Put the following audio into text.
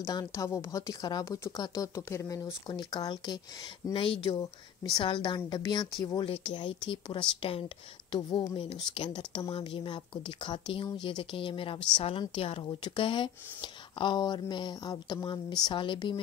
दान था वो बहुत ही ख़राब हो चुका था, तो फिर मैंने उसको निकाल के नई जो मिसालदान डब्बियाँ थी वो लेके आई थी, पूरा स्टैंड, तो वो मैंने उसके अंदर तमाम, ये मैं आपको दिखाती हूँ। ये देखें, ये मेरा सालन तैयार हो चुका है और मैं अब तमाम मिसाले भी मैं।